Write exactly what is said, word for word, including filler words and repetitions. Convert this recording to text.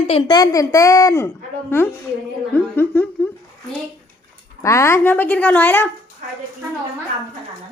ตื่นเต้นตื่นเต้น อารมณ์ดีวันนี้ นี่ ไปน้องไปกินข้าวหน่อยแล้ว ใครจะกินขนมขนาดนั้น